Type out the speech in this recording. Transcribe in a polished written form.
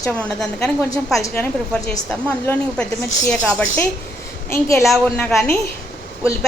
ఉండదు, అందుకని కొంచెం పలుచగానే ప్రిఫర్ చేస్తాము. అందులో నీకు పెద్ద మిర్చియే కాబట్టి ఇంకెలాగున్నా కానీ ఉల్లిపాయ.